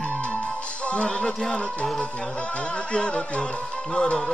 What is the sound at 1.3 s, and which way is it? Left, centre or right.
Speech, centre.